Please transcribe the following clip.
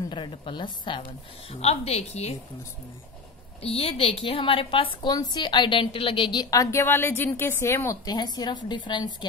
100 plus 7। अब देखिए, ये देखिए हमारे पास कौन सी आइडेंटिटी लगेगी, आगे वाले जिनके सेम होते हैं, सिर्फ डिफरेंस क्या।